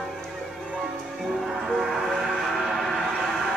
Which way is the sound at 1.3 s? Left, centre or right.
Centre.